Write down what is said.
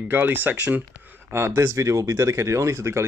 Gully section. This video will be dedicated only to the gully.